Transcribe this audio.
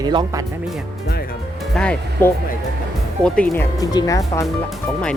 นี่ลองปั่นได้ไหมเนี่ย ได้ครับ ได้ ใหม่ก็ปั่น ปกติเนี่ยจริงๆนะตอนของใหม่